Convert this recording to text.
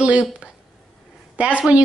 Loop. That's when you